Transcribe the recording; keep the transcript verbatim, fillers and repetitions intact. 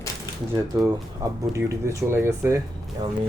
যেহেতু আব্বু ডিউটিতে চলে গেছে, আমি।